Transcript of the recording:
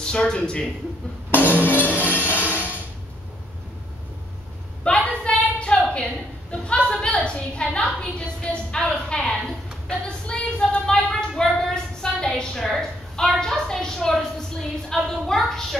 Certainty. By the same token, the possibility cannot be dismissed out of hand that the sleeves of the migrant worker's Sunday shirt are just as short as the sleeves of the work shirt.